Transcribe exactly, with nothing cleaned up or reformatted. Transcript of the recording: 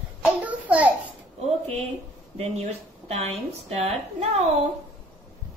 I do first. Okay, then your time start now.